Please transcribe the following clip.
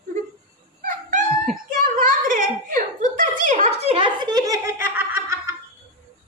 क्या बात है पुत्र जी, हंसी हंसी।